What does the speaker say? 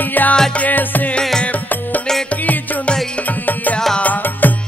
जैसे पुणे की जुनैया।